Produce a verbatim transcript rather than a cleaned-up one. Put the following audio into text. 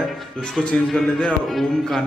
है तो उसको चेंज कर लेते हैं। और ओम का।